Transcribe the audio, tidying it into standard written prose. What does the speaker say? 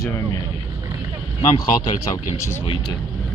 Będziemy mieli. Mam hotel całkiem przyzwoity.